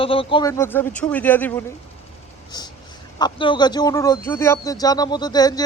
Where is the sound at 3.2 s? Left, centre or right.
Centre.